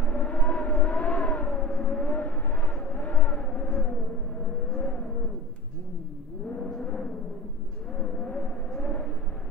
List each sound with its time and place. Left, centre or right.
0.0 s vehicle: left
6.5 s a sound: centre
7.9 s vehicle: centre